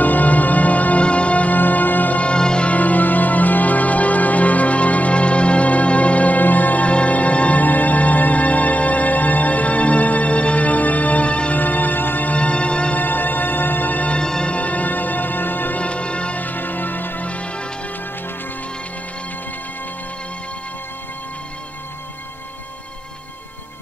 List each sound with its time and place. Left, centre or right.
0.0 s music: left
1.6 s music: left
2.2 s music: left
2.7 s music: left
7.6 s music: left
11.5 s music: left
12.3 s music: left
12.9 s music: left
14.1 s music: left
14.5 s music: left
15.8 s music: left
16.3 s music: left
17.3 s music: left